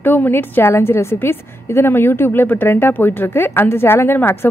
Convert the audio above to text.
2 minutes challenge recipes. இது நம்ம யூடியூப்பில் இப்போ ட்ரெண்டாக போயிட்டுருக்கு. அந்த சேலஞ்சை நம்ம அக்செப்ட்.